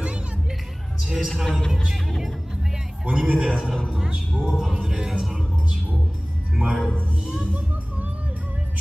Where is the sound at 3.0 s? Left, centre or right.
Right; by 5.4 s centre.